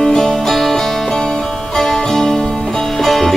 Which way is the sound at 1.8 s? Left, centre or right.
Centre.